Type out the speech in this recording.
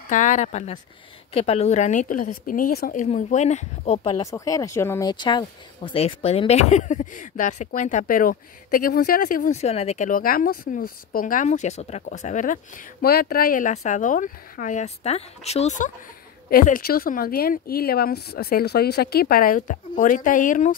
Cara, para los granitos, las espinillas es muy buena, o para las ojeras. Yo no me he echado, ustedes pueden ver, darse cuenta, pero de que funciona, sí funciona, de que lo hagamos, nos pongamos, ya es otra cosa, ¿verdad? Voy a traer el asadón, ahí está, chuzo, es el chuzo más bien, y le vamos a hacer los hoyos aquí para ahorita irnos.